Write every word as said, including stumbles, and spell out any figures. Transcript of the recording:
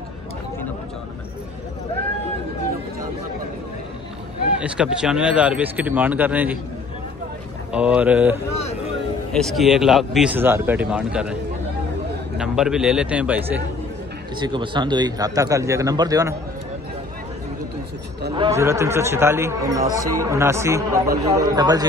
इसका पचानवे हज़ार रुपये इसकी डिमांड कर रहे हैं जी, और इसकी एक लाख बीस हज़ार रुपये डिमांड कर रहे हैं। नंबर भी ले लेते हैं भाई से, किसी को पसंद हुई राब्ता कर लीजिएगा। नंबर दो ना। जीरो तीन सौ छिताली उनासी उनासी डबल।